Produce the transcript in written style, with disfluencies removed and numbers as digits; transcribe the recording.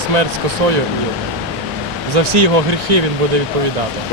Смерть з косою, і за всі його гріхи він буде відповідати.